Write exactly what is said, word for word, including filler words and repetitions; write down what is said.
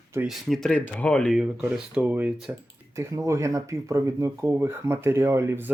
Тобто нітрид галію використовується. Технологія напівпровідникових матеріалів.